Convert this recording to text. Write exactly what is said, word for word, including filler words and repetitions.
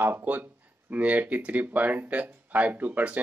आपको eighty three point five two percent.